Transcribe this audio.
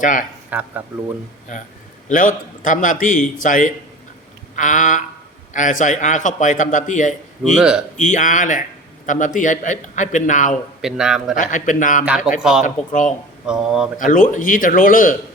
ใช่ ครับกับ rule แล้วทำหน้าที่ใส่ R ใส่ R เข้าไปทำหน้าที่ให้ Ruler ER แหละทำหน้าที่ให้เป็น noun เป็นนามก็ได้ ให้เป็นนาม การปกครอง การปกครอง อ๋อเป็น He the ruler.